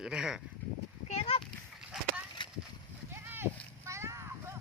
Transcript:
เนี่ย โอเคครับ